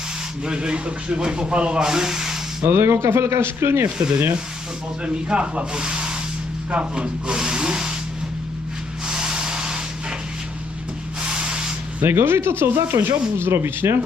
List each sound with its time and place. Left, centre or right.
0.4 s a man's voice: right
1.9 s sanding: centre
2.6 s speech: right
5.0 s a man's voice: right
7.3 s a sound: centre
9.0 s a sound: centre
11.3 s spray: right
12.0 s speech: right